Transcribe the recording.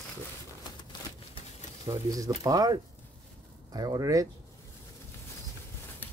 So this is the part I ordered it.